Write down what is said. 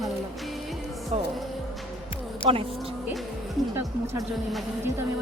ভালো লাগে। ও, অনেস্ট। মুখটা মোছার জন্য ইমার্জেন্সি, যেহেতু আমি।